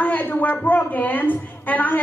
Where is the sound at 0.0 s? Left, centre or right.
Left.